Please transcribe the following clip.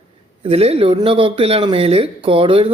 ഇതിൽ lutino കോക്ടെയിലാണ് mail. Code വരുന്നത്.